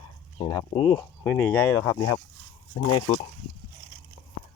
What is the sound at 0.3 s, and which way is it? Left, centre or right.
Speech, centre.